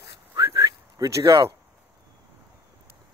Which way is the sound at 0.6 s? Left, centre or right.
Right.